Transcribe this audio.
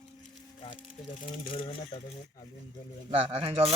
কাঠটা যতক্ষণ ধরবে না ততক্ষণ আগুন জ্বলবে না। না, এখন জল।